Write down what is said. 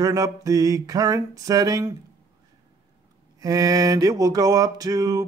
Turn up the current setting and it will go up to